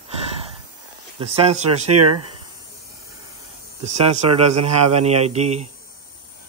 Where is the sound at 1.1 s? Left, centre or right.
Centre.